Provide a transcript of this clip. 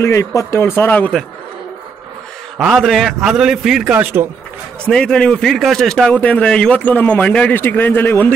27,000 ಆಗುತ್ತೆ. ಆದರೆ ಅದರಲ್ಲಿ ಫೀಡ್ ಕಾಸ್ಟು ಸ್ನೇಹಿತರೆ, ನೀವು ಫೀಡ್ ಕಾಸ್ಟ್ ಎಷ್ಟಾಗುತ್ತೆ ಅಂದರೆ ಇವತ್ತು ನಮ್ಮ ಮಂಡ್ಯ ಡಿಸ್ಟಿಕ್ ರೇಂಜಲ್ಲಿ ಒಂದು